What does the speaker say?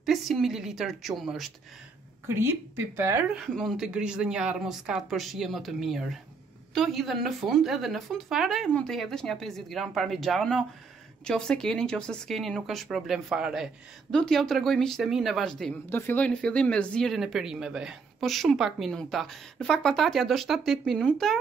500 ml qumësht. Kripë, piper, mund të grish dhe një arrë muskat për shije më të mirë. Këto hidhen në fund, edhe në fund fare mund të hedhësh një 50 gram parmigiano, qofse keni, qofse s'keni, nuk është problem fare. Do t'jua tregoj, miqtë e mi, në vazhdim. Do filloj në fillim me zierjen e perimeve. Po shumë pak minuta. Në fakt patatja do 7-8 minuta.